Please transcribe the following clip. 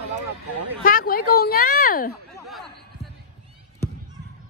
Pha cuối cùng nhá.